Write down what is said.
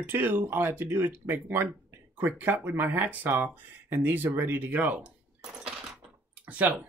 Two, all I have to do is make one quick cut with my hacksaw, and these are ready to go. So,